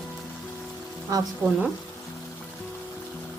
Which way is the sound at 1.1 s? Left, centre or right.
Right.